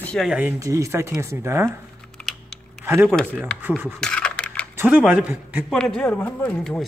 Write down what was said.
CIING exciting 했습니다. 반대로 꽂았어요. 후후후. 저도 맞아. 100번 해도요, 여러분 한 번 있는 경우가.